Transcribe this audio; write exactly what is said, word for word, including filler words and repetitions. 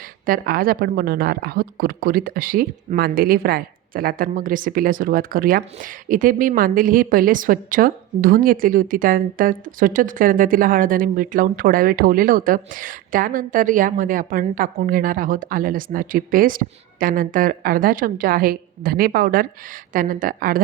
तर आज आपण बनवणार आहोत कुरकुरीत अशी मांदेली फ्राय. चला तर मग रेसिपीला सुरुवात करूया. इथे मी मांदेली ही पहिले स्वच्छ धुवून घेतलेली होती. त्यानंतर स्वच्छ धुतल्यानंतर तिला हळद आणि मीठ लावून थोडा वेळ ठेवलेलं होतं. त्यानंतर यामध्ये आपण टाकून घेणार आहोत आलं लसणाची पेस्ट. त्यानंतर अर्धा चमचा आहे धने पावडर, त्यानंतर अर्धा.